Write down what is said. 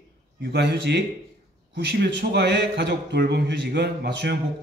육아휴직, 90일 초과의 가족 돌봄 휴직은 맞춤형